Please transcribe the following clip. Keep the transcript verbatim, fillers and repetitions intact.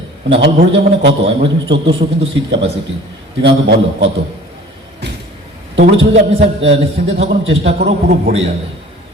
মানে হল ভরে যাবে মানে কত? আমি বলেছিলাম চোদ্দোশো কিন্তু সিট ক্যাপাসিটি, তুমি আমাকে বলো কত। তো বলেছিল যে আপনি স্যার নিশ্চিন্তে থাকুন, চেষ্টা করো পুরো ভরে যাবে।